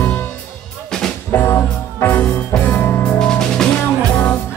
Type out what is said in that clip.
No, no, no. Come on.